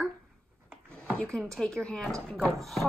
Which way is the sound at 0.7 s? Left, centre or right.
Centre.